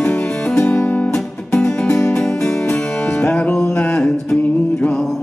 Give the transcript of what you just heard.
As battle lines being drawn.